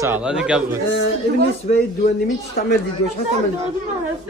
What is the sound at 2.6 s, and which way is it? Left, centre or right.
Speech, left.